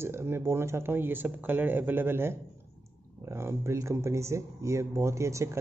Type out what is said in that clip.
मैं बोलना चाहता हूँ ये सब कलर अवेलेबल है ब्रिल कंपनी से। ये बहुत ही अच्छे।